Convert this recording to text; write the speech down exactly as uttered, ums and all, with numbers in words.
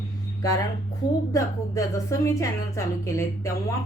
कारण खूपदा खूपदा जसं मी चॅनल चालू केले तेव्हा.